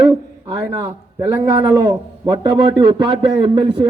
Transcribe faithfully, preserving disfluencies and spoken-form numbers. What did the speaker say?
ఆయన తెలంగాణలో మొట్టమొదటి ఉపాధ్యాయ ఎమ్మెల్సీ.